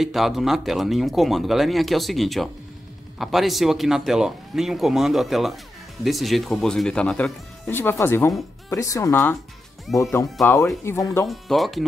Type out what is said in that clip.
Deitado na tela, nenhum comando. Galerinha, aqui é o seguinte, ó. Apareceu aqui na tela, ó, nenhum comando, a tela desse jeito, o robozinho deitado na tela. A gente vai fazer, vamos pressionar o botão Power e vamos dar um toque.